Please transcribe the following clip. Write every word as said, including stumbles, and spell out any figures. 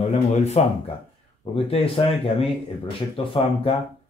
Hablamos del FAMCA, porque ustedes saben que a mí el proyecto FAMCA